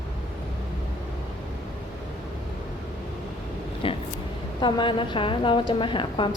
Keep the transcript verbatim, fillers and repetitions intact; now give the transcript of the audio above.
ต่อมานะคะเราจะมาหาความ